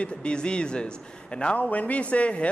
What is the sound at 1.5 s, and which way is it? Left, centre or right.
Speech, left.